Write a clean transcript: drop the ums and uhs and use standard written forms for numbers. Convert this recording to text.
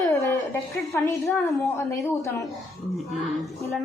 Decorate பண்ணிட்டு தான் அந்த இது ஊற்றணும். இல்லைன்னா.